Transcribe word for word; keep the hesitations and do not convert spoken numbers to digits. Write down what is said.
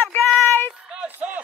Guys!